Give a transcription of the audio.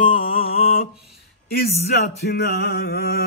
عزتینه.